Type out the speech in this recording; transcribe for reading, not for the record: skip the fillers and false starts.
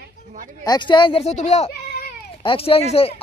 Exchange इधर से तो भैया, एक्सचेंज से।